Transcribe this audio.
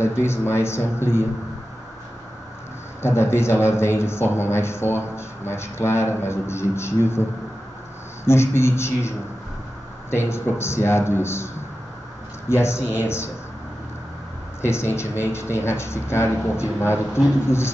Vez mais se amplia. Cada vez ela vem de forma mais forte, mais clara, mais objetiva. E o Espiritismo tem nos propiciado isso. E a ciência, recentemente, tem ratificado e confirmado tudo que os